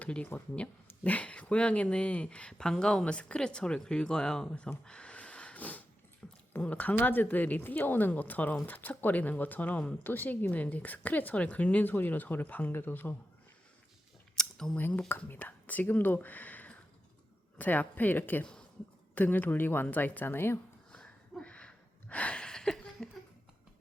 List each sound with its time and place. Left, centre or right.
0.0 s speech: left
4.9 s snort: centre
6.5 s a woman's voice: left
14.3 s a sound: centre
14.8 s a woman's voice: left
20.9 s a sound: centre